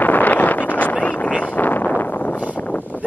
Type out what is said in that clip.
Maybe, just maybe,